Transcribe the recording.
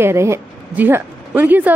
कह रहे हैं। जी हाँ, उनके।